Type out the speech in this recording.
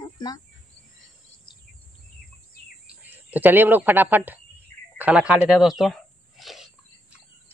अपना। तो चलिए हम लोग फटाफट खाना खा लेते हैं दोस्तों।